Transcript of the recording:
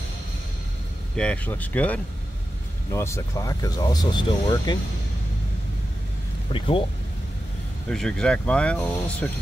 Dash looks good. Notice the clock is also still working. Pretty cool. There's your exact miles,